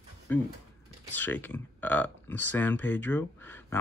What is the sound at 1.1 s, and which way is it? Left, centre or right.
Speech, centre.